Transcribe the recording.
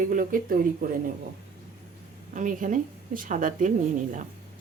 এগুলোকে তৈরি করে নেব। আমি এখানে সাদা তেল নিয়ে নিলাম।